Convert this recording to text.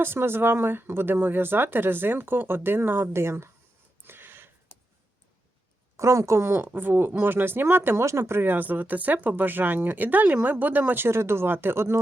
Зараз ми з вами будемо в'язати резинку 1 на 1. Кромку можна знімати, можна прив'язувати, це по бажанню. І далі ми будемо чередувати одну.